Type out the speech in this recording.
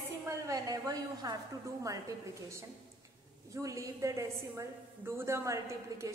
Decimal, whenever you have to do multiplication, you leave the decimal, do the multiplication.